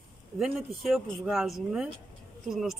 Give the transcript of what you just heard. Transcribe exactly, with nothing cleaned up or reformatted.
Δεν είναι τυχαίο που βγάζουμε τους γνωστούς.